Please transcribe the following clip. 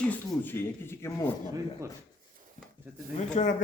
Всі случаї, які тільки можна, блядь. Ми вчора,